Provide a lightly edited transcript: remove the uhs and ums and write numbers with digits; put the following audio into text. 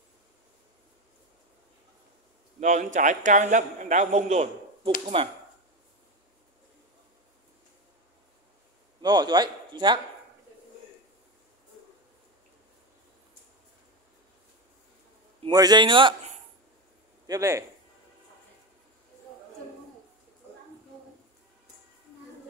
Rồi chân trái cao lên Lâm, em đá vào mông rồi, bụng không mà. Rồi, chỗ ấy, chính xác. 10 giây nữa. Tiếp đi.